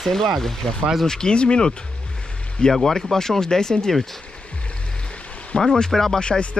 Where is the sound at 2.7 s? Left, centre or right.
Centre.